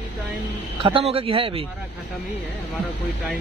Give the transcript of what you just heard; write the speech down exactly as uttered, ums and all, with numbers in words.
Time खत्म हो गया कि है अभी? हमारा खत्म ही है, हमारा कोई टाइम।